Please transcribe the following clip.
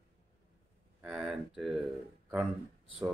and conserve.